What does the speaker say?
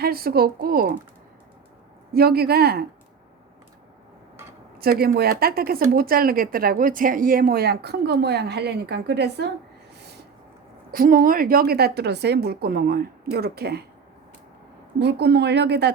할 수가 없고 여기가 저기 뭐야 딱딱해서 못 자르겠더라고요. 얘 모양 큰 거 모양 하려니까. 그래서 구멍을 여기다 뚫었어요. 물구멍을 요렇게 물구멍을 여기다.